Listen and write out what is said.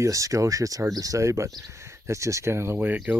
A skosh, it's hard to say, but that's just kind of the way it goes.